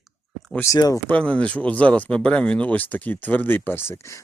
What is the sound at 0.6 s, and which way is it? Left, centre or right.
Speech, left.